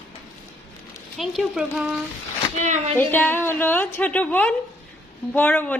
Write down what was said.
Thank you Prabha. এটা হলো ছোট বোন, বড় বোন।